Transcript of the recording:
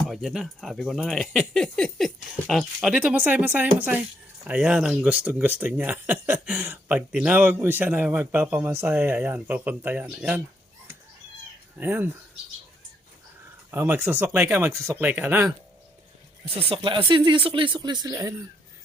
O, dyan na. Sabi ko na nga eh. O, dito, masahe, masahe, masahe. Ayan, ang gustong-gusto niya. Pag tinawag mo siya na magpapamasahe, ayan, pupunta yan. Ayan. Ayan. O, magsusuklay ka na. Magsusuklay. Ah, sige, suklay, suklay, suklay. Ayan.